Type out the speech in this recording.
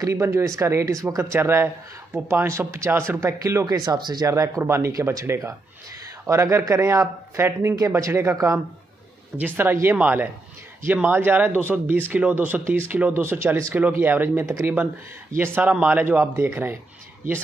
तकरीबन जो इसका रेट इस वक्त चल रहा है वो 550 रुपये किलो के हिसाब से चल रहा है कुर्बानी के बछड़े का। और अगर करें आप फैटनिंग के बछड़े का काम, जिस तरह ये माल है, ये माल जा रहा है 220 kilo, 230 kilo, 240 kilo की एवरेज में तकरीबन ये सारा माल है जो आप देख रहे हैं। ये।